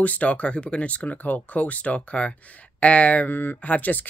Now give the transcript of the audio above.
Stalker, who we're just going to call Co-Stalker, have just